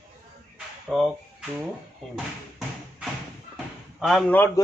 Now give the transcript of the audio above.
Talk to him. I am not.